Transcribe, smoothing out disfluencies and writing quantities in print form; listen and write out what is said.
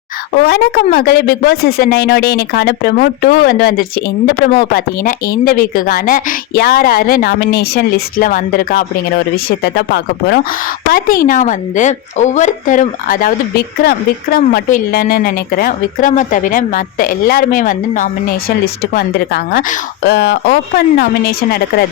வணக்கம் மகளே, Bigg Boss season 9ஓட எனக்கான ப்ரொமோ 2 வந்துருச்சு. இந்த ப்ரொமோவை பார்த்தீங்கன்னா இந்த வீக்குக்கான யார் யார் நாமினேஷன் லிஸ்ட்டில் வந்திருக்கா அப்படிங்கிற ஒரு விஷயத்தை தான் பார்க்க போகிறோம். பார்த்தீங்கன்னா வந்து ஒவ்வொருத்தரும், அதாவது விக்ரம் மட்டும் இல்லைன்னு நினைக்கிறேன். விக்ரமை தவிர மற்ற எல்லாருமே வந்து நாமினேஷன் லிஸ்ட்டுக்கு வந்திருக்காங்க. ஓப்பன் நாமினேஷன் நடக்கிறது.